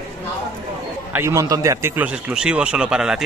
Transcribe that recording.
Hay un montón de artículos exclusivos solo para la tienda.